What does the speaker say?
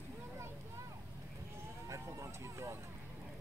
I'd hold on to your dog.